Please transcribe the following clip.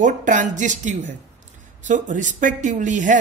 वो ट्रांजिस्टिव है। सो रिस्पेक्टिवली।